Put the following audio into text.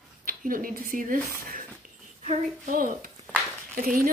You don't need to see this. Hurry up. Okay, you know.